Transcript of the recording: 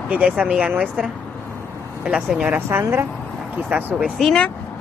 Que ya es amiga nuestra, la señora Sandra. Aquí está su vecina.